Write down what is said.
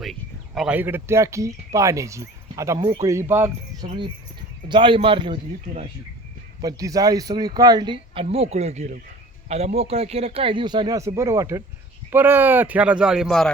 अगा इकडे टॅकी पाण्याची. आता मोकळी ही बाग सगळी जाळी मारली होती इथून अशी, पण ती जाळी सगळी काढली आणि मोकळं केलं. आता मोकळं केलं, काही दिवसांनी असं बरं वाटत, परत ह्याला जाळी मारायला.